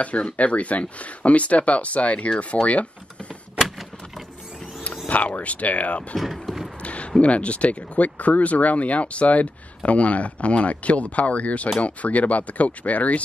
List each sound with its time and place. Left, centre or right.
0.0 s speech: left
5.0 s speech: left
6.1 s boat: centre
6.8 s a sound: left
7.2 s speech: left